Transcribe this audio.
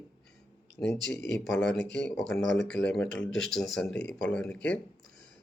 నుంచి ఈ పొలానికి ఒక 4 కిలోమీటర్ల డిస్టెన్స్ అండి ఈ పొలానికి.